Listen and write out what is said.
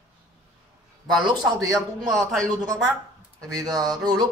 Và lốp sau thì em cũng thay luôn cho các bác, tại vì cái đôi lốp.